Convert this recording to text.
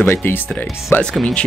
Vai ter estresse. Basicamente,